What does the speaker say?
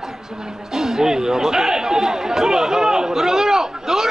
Uy, ¡Duro, duro! ¡Duro, duro!